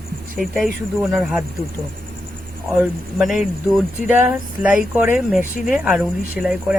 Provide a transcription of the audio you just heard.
সেটাই শুধু ওনার হাত দুটো। মানে দর্জিরা সেলাই করে মেশিনে আর উনি সেলাই করে।